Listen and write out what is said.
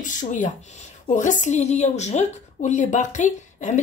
بشوية وغسلي ليا وجهك، واللي باقي عمل.